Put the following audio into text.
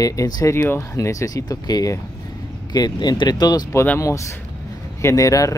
En serio, necesito que entre todos podamos generar.